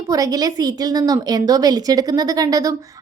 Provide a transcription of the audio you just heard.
പുറകിലെ സീറ്റിൽ നിന്നും എന്തോ വലിച്ചെടുക്കുന്നത് കണ്ടതും.